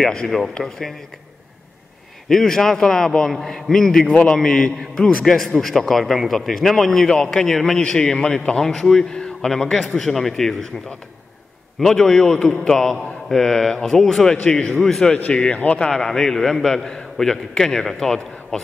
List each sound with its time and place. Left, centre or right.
0.0 s a man's voice: centre
2.2 s a man's voice: centre
9.1 s a man's voice: centre
11.8 s a man's voice: centre
15.3 s speech: left
15.9 s a man's voice: centre